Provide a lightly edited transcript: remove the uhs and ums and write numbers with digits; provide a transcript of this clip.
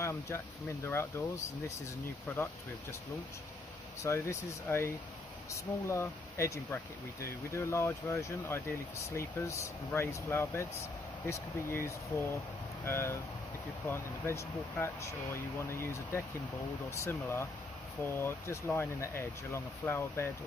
I'm Jack from Indoor Outdoors, and this is a new product we've just launched. So this is a smaller edging bracket we do. We do a large version, ideally for sleepers and raised flower beds. This could be used for if you're planting a vegetable patch or you want to use a decking board or similar for just lining the edge along a flower bed.